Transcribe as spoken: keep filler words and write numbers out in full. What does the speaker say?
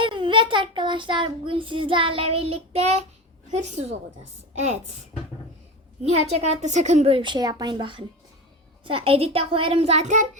Evet arkadaşlar, bugün sizlerle birlikte hırsız olacağız. Evet. Gerçek hayatta sakın böyle bir şey yapmayın bakın. Sen editte koyarım zaten.